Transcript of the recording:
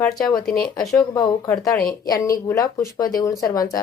च्या वतीने अशोक भाऊ खडताळे यांनी गुलाब पुष्प देऊन सर्वांचा.